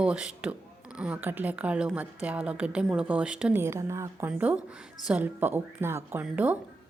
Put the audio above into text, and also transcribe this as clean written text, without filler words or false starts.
ಅಷ್ಟು ಕಡಲೆಕಾಳು ಮತ್ತು ಆಲೂಗಡ್ಡೆ ಮುಳುಗುವಷ್ಟು ನೀರನ್ನು ಹಾಕ್ಕೊಂಡು, ಸ್ವಲ್ಪ ಉಪ್ಪನ್ನ ಹಾಕ್ಕೊಂಡು.